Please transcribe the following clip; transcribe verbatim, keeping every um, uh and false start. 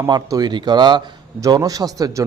খামার তৈরি করা জনস্বাস্থ্যের জন্য।